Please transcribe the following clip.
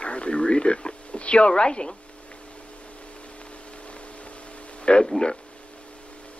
Hardly read it. It's your writing. Edna.